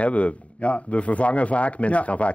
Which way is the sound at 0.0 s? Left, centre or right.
Left.